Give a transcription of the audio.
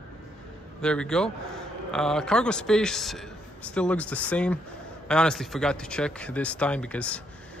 There we go. Cargo space still looks the same. I honestly forgot to check this time because